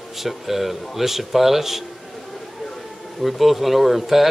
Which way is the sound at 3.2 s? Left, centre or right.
Centre.